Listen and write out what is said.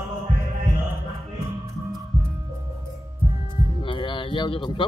Gieo vô thùng xốp.